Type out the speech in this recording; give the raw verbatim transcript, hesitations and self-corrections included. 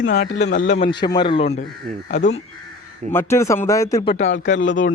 നാട്ടിലെ നല്ല മനുഷ്യന്മാരുള്ളതുകൊണ്ട്, അതും മറ്റൊരു സമുദായത്തിൽപ്പെട്ട ആൾക്കാരുള്ളതുകൊണ്ട്.